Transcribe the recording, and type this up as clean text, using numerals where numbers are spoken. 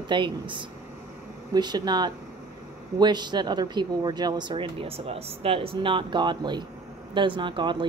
Things. We should not wish that other people were jealous or envious of us. That is not godly. That is not godly.